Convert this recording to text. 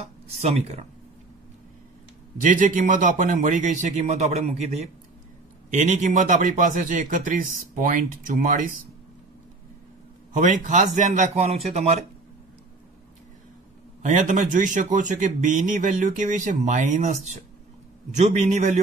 સમીકરણ. જે જે કિંમતો આપણને મળી ગઈ છે, કિંમતો આપણે મૂકી દઈએ. એની કિંમત આપણી પાસે છે 31.44. હવે અહીં ખાસ ધ્યાન રાખવાનું છે તમારે. અહીંયા તમે જોઈ શકો છો કે બી ની વેલ્યુ કેવી છે? માઇનસ છે. જો બી ની વેલ્યુ